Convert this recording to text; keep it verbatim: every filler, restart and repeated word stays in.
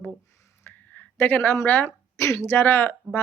দেখেন আমরা যারা।